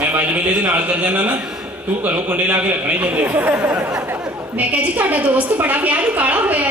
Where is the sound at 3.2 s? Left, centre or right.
Right.